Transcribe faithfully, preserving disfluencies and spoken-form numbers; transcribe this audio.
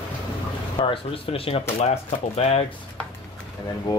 All right, so we're just finishing up the last couple bags, and then we'll